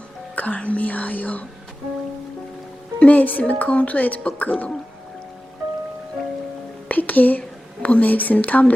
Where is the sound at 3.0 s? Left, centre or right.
Left.